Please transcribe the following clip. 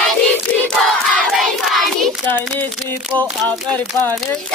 Chinese people are very funny. Chinese people are very funny.